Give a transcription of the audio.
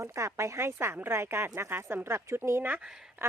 กลับไปให้ 3 รายการนะคะสำหรับชุดนี้นะ